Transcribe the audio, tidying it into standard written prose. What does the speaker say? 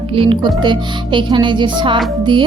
Clean করতে এখানে যে সার্ফ দিয়ে।